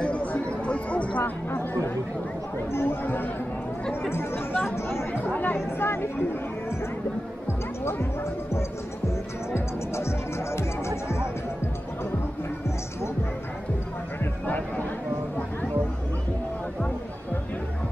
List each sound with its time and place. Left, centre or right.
0.0 s a sound: left
1.2 s speech: left
5.2 s speech: left
7.8 s speech: left
9.5 s music: left
14.2 s a sound: left